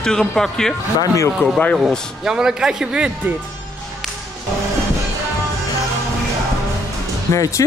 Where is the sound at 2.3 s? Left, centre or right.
Centre.